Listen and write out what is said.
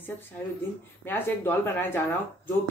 सब शाहिरुद्दीन। मैं आज एक डॉल बनाने जा रहा हूँ जो।